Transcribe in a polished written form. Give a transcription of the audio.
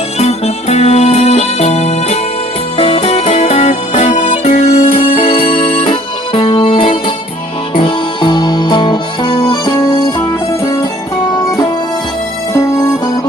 (no speech)